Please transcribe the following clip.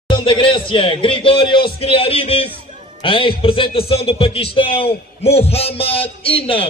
Da Grécia, Grigorios Kriaridis. Em representação do Paquistão, Muhammad Inam.